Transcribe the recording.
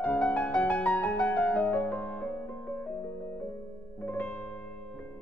(no speech)